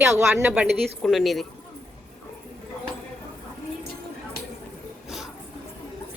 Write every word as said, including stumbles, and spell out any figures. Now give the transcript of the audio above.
అగో అన్న బండి తీసుకుండు నీది.